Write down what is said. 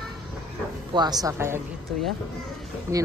Puasa kayak gitu ya. Ini.